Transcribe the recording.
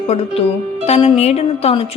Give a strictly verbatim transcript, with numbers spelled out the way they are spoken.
పడుతూ తన నీడను తాను.